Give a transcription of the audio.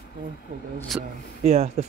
Someone pulled over now. Yeah, the